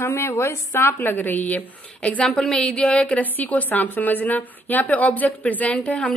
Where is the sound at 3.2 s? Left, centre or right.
Left.